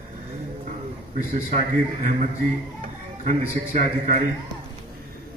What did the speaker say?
Mister Shakir Ahmad जी, खंड शिक्षा अधिकारी।